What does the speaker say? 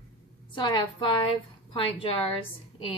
So I have 5 pint jars.